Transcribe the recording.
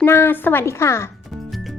หน้า สวัสดีค่ะ